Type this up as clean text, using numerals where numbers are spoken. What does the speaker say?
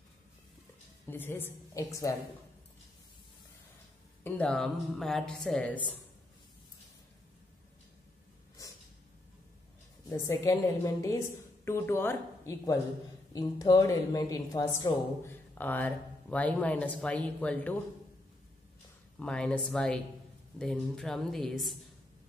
This is x value. In the matrices, the second element is 2 2 are equal. In third element in first row are y minus 5 equal to minus y. Then from this